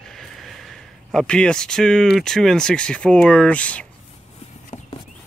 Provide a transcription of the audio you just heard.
A PS2, two N64s.